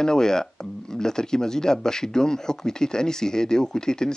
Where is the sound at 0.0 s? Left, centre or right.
Centre.